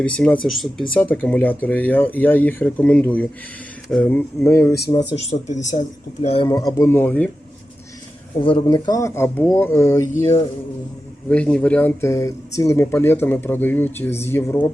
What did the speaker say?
18650 акумулятори, я їх рекомендую. Ми 18650 купляємо або нові у виробника, або є вигідні варіанти, цілими палетами продають з Європи.